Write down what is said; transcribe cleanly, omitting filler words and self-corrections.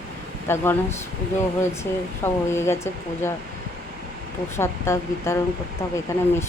তা গণেশ পুজো হয়েছে, সব হয়ে গেছে, পূজা প্রসাদটা বিতরণ করতে হবে এখানে।